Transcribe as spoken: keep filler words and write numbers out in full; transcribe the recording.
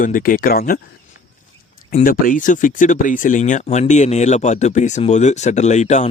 வந்து கேட்குறாங்க. இந்த price fixed price இல்லைங்க. வண்டியை நேரில் பார்த்து பேசும்போது சற்று லைட்டாக.